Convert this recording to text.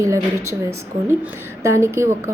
ఇలా విరిచి వేసుకొని దానికి ఒక